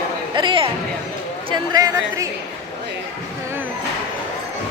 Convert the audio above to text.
ರೀ, ಚಂದ್ರಯಾನ 3.